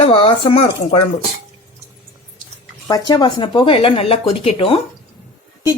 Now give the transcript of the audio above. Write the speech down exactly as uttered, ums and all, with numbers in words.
வாசமாக இருக்கும் குழம்பு. பச்சை வாசனை போக எல்லாம் நல்லா கொதிக்கட்டும்.